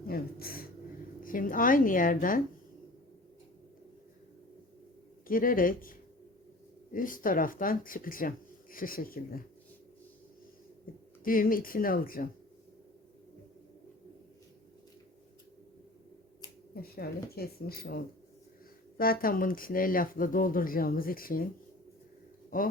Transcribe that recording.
Evet. Şimdi aynı yerden girerek üst taraftan çıkacağım. Şu şekilde. Düğümü içine alacağım. Şöyle kesmiş oldum. Zaten bunun içine elyafla dolduracağımız için o.